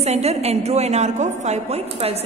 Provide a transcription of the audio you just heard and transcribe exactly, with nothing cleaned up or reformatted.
Center and draw an arc of five point five.